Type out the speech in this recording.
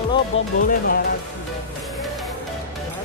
बोलो बम भोले महाराज की।